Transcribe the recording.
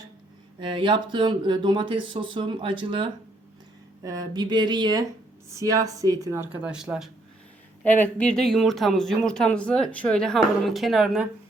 Yaptığım domates sosum acılı, biberiye, siyah zeytin arkadaşlar. Evet, bir de yumurtamız. Yumurtamızı şöyle hamurumun kenarına.